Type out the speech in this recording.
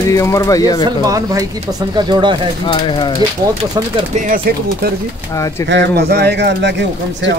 जी उमर भाई, ये सलमान भाई की पसंद का जोड़ा है जी। हाय हाय। ये बहुत पसंद करते हैं ऐसे कबूतर जी। हाँ, चिट्टे है, मजा आएगा अल्लाह के हुक्म से।